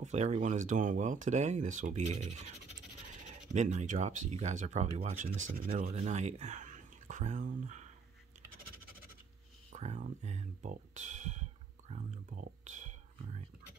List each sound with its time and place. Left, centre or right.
0.0 s speech: right
3.5 s speech: right
9.7 s speech: right
11.9 s a sound: right